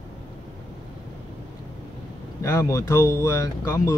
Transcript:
Đó, mùa thu có mưa.